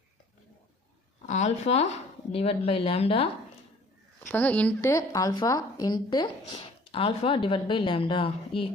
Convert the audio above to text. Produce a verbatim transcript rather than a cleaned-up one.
Alpha divide by lambda பாருங்க, into alpha into alpha divide by lambda.